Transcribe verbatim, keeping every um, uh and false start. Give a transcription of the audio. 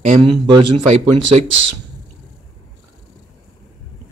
M version five point six.